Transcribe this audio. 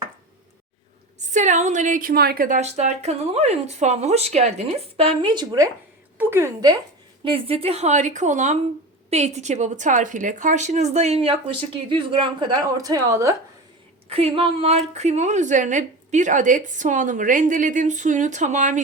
Selamun aleyküm arkadaşlar. Kanalıma ve mutfağıma hoş geldiniz. Ben Mecbure. Bugün de lezzeti harika olan beyti kebabı tarifiyle karşınızdayım. Yaklaşık 700 gram kadar orta yağlı kıymam var. Kıymamın üzerine bir adet soğanımı rendeledim. Suyunu tamamıyla